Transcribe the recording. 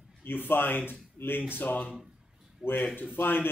You find links on where to find